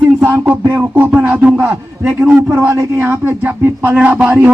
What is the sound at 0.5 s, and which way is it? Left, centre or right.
Speech, right.